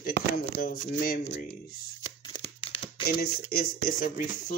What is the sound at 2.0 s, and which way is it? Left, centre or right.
Tearing, centre.